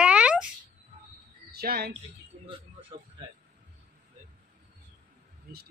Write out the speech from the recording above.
Shanks. কুমড়া টুমড়া সব খায়। মিষ্টি।